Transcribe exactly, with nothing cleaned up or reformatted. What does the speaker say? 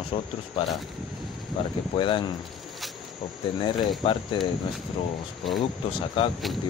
Nosotros para, para que puedan obtener parte de nuestros productos acá cultivados.